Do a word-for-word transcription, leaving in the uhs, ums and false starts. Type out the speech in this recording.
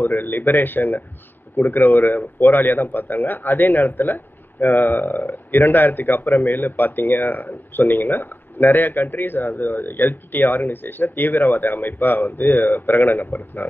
ஒரு லிபரேஷன் கொடுக்குற ஒரு போராளியாக தான் பார்த்தாங்க. அதே நேரத்தில் இரண்டாயிரத்துக்கு அப்புறமேலு பார்த்தீங்க சொன்னீங்கன்னா நிறைய கண்ட்ரிஸ் அது எல்டிடி ஆர்கனைசேஷனை தீவிரவாத அமைப்பாக வந்து பிரகடனப்படுத்தினாங்க.